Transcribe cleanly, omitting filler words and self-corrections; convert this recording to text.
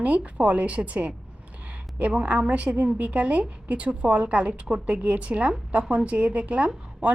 অনেক ফল এসেছে এবং আমরা সেদিন বিকালে কিছু ফল কালেক্ট করতে গিয়েছিলাম। তখন যেয়ে দেখলাম।